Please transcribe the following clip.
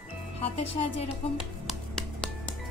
হাতের সাহায্যে এরকম।